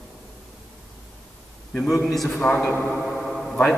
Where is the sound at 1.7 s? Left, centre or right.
Centre.